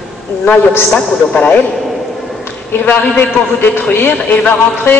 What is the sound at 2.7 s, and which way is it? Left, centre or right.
A man's voice, left.